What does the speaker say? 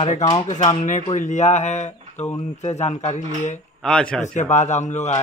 हमारे गांव के सामने कोई लिया है तो उनसे जानकारी लिए। अच्छा। उसके बाद हम लोग आए।